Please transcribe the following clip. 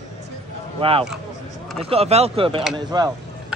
Wow. It's got a Velcro bit on it as well.